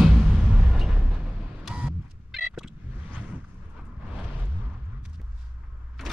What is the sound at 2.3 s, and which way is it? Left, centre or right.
Vehicle, centre.